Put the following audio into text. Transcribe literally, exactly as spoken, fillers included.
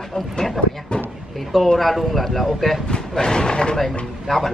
Có một mét các bạn nha. Thì tô ra luôn là là ok. Các bạn ngay chỗ này mình đao vạch.